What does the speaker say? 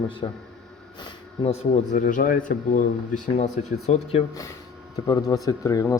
У нас от заряджається, було 18%, тепер 23%. У нас